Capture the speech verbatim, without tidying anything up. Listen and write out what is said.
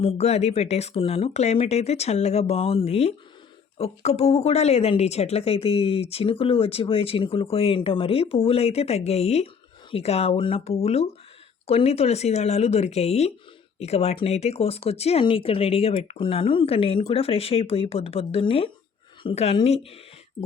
ముగ్గు అది పెట్టేసుకున్నాను. క్లైమేట్ అయితే చల్లగా బాగుంది. ఒక్క పువ్వు కూడా లేదండి చెట్లకైతే. ఈ చినుకులు వచ్చిపోయే చినుకులకో ఏంటో మరి పువ్వులు అయితే తగ్గాయి. ఇక ఉన్న పువ్వులు కొన్ని తులసి దళాలు దొరికాయి. ఇక వాటిని అయితే కోసుకొచ్చి అన్నీ ఇక్కడ రెడీగా పెట్టుకున్నాను. ఇంకా నేను కూడా ఫ్రెష్ అయిపోయి పొద్దు పొద్దున్నే ఇంకా అన్నీ.